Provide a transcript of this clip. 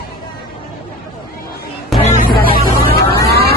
Ini sudah.